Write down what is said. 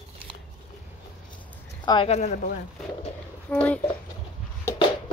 Oh, I got another balloon. Wait.